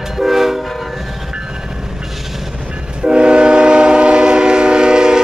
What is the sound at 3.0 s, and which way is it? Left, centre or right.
Train, right.